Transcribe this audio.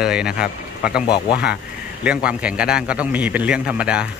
เลยนะครับ ก็ต้องบอกว่าเรื่องความแข็งกระด้างก็ต้องมีเป็นเรื่องธรรมดา